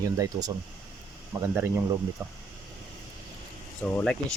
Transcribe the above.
Hyundai Tucson. Maganda rin yung loob nito. So like and share.